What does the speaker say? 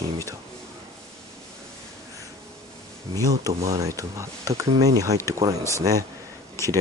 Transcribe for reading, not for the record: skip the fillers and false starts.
見た。見ようと思わないと全く目に入ってこないんですね。綺麗。